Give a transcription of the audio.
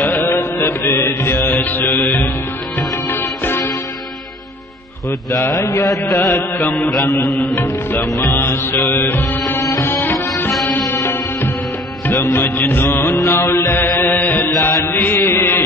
بیدیا شو. خدایا دا کم رنګ زما شو، زه مجنون او لیلا.